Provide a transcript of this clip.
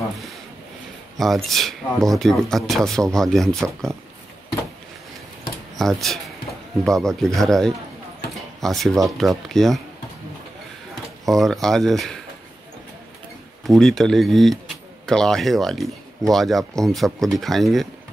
आज बहुत ही अच्छा सौभाग्य हम सबका, आज बाबा के घर आए, आशीर्वाद प्राप्त किया और आज पूरी तलेगी कड़ाहे वाली, वो आज आपको हम सबको दिखाएंगे।